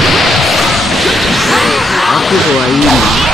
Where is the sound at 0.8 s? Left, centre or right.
Centre.